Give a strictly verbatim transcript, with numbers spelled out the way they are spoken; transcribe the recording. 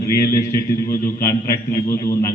Real estate ಇರ್ಬೋದು, contract ಇರ್ಬೋದು, ಒಂದು.